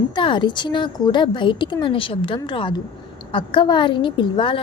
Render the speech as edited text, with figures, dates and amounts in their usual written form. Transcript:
ఎంత అరిచినా కూడా బయటికి మన శబ్దం రాదు. పక్కవారిని పిలవాలన్నా.